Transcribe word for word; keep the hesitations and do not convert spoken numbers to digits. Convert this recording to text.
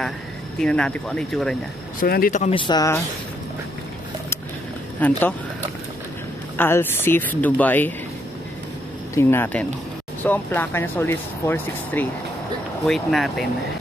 Tingnan natin kung ano itsura niya. So nandito kami sa ano to? Al Seef Dubai. Tingnan natin. So ang plaka niya solid four six three. Wait natin.